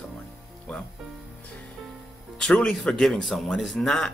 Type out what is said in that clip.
Someone? Well, truly forgiving someone is not